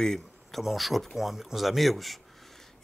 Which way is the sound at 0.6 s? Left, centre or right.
Centre.